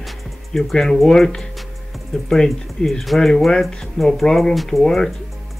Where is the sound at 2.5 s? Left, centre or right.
Centre.